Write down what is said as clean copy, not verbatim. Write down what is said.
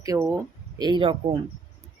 কেউ এই রকম।